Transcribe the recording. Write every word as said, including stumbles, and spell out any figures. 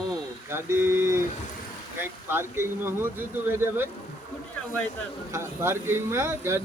ગાડી કંઈક પાર્કિંગમાં શું થયું હતું વેજાભાઈ? પાર્કિંગમાં ગાડી.